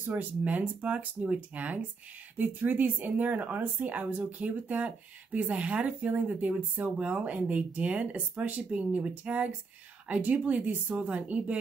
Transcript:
Source men's box, new with tags. They threw these in there, and honestly, I was okay with that because I had a feeling that they would sell well, and they did, especially being new with tags. I do believe these sold on eBay.